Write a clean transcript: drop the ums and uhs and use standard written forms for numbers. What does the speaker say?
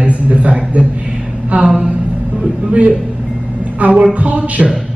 The fact that our culture.